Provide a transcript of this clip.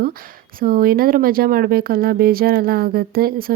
So ಏನಾದರೂ ಮಜಾ ಮಾಡಬೇಕಲ್ಲ, ಬೇಜಾರೆಲ್ಲ ಆಗುತ್ತೆ. ಸೊ.